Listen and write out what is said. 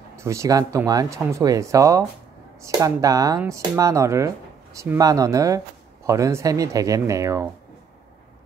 2시간 동안 청소해서 시간당 10만원을 버는 셈이 되겠네요.